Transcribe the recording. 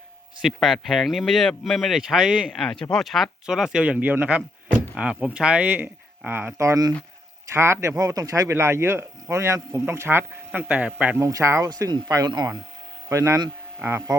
18 แผงนี้ไม่ได้ใช้เฉพาะชาร์จโซลาร์เซลล์อย่างเดียวนะครับ ผมใช้ ตอนชาร์จเนี่ยเพราะว่าต้องใช้เวลาเยอะ เพราะฉะนั้นผมต้องชาร์จตั้งแต่8โมงเช้าซึ่งไฟอ่อนๆ เพราะฉะนั้นพอ